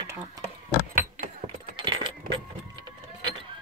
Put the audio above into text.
Top.